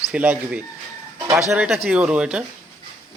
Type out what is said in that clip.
ফিলাকবি। পাশের এটা কি গরু এটা?